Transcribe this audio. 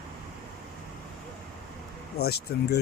Açtım.